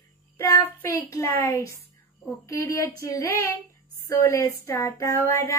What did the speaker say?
Traffic lights. Okay, dear children, so let's start our